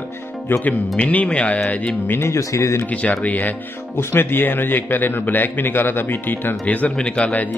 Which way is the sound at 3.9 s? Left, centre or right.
Left.